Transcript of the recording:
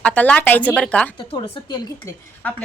आता लाटायचं बरं का. तर थोडंसं तेल घेतले आपल्या.